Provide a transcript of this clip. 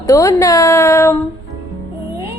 তোর নাম?